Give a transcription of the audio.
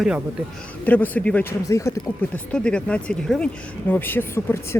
Рябити. Треба собі вечором заїхати купити 119 гривень, ну взагалі супер ціна.